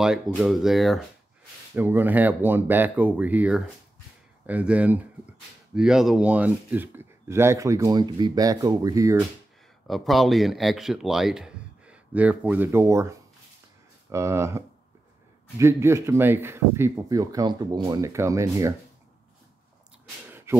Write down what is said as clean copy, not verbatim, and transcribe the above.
Light will go there. Then we're going to have one back over here. And then the other one is actually going to be back over here, probably an exit light there for the door, just to make people feel comfortable when they come in here. So